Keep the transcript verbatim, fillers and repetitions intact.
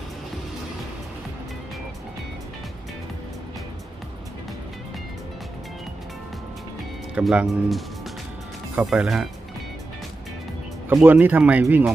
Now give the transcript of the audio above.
กำลัง เข้าไปแล้วฮะ ขบวนนี้ทำไมวิ่งออก